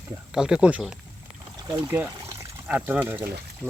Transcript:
কালকে কোন সময়? কালকে 8টা 9টার কালে।